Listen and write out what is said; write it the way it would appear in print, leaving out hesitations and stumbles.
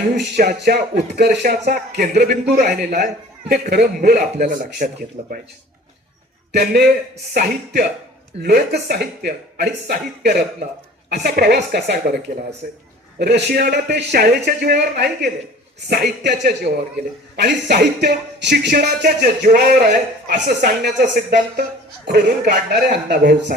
आयुष्याच्या उत्कर्षाचा केंद्रबिंदू राहिलेला आहे, हे खरं मूळ आपल्याला लक्षात घेतलं पाहिजे. त्यांनी साहित्य, लोकसाहित्य आणि साहित्य रत्न असा प्रवास कसा बरं केला असेल? रशियाला ते शाळेच्या जीवावर नाही गेले, साहित्याच्या जीवावर गेले. आणि साहित्य शिक्षणाच्या जीवावर आहे असं सांगण्याचा सिद्धांत खोडून काढणारे अण्णाभाऊ.